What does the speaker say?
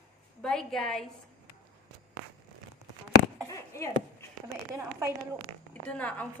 Bye, guys. Ayan. Sabi, ito na ang final look. Ito na ang